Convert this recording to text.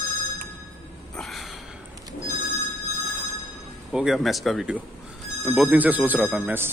हो गया मैस का वीडियो। मैं बहुत दिन से सोच रहा था मैस।